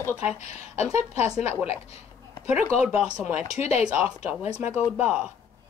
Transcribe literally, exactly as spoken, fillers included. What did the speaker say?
The type, I'm the type of person that would like put a gold bar somewhere two days after, where's my gold bar?